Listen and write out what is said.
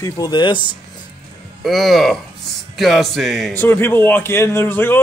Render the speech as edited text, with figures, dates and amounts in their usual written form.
People this. Ugh, disgusting. So when people walk in, they're just like, oh,